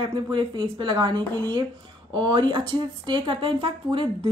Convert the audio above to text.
अपने पूरे फेस पे लगाने के लिए, और ये अच्छे से स्टे करता है। इनफैक्ट पूरे दिन।